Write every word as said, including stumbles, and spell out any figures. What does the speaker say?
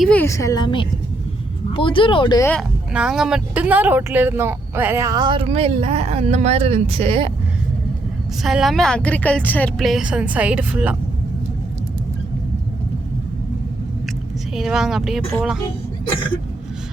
Highways எல்லாமே புது road. நாங்கள் மட்டும்தான் ரோட்டில் இருந்தோம், வேறு யாருமே இல்லை, அந்த மாதிரி இருந்துச்சு. ஸோ எல்லாமே அக்ரிகல்ச்சர் பிளேஸ் அந்த சைடு ஃபுல்லாக. சரி வாங்க அப்படியே போகலாம்.